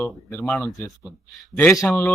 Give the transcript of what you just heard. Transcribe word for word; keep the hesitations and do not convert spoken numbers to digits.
నిర్మాణం చేసుకుంది. దేశంలో.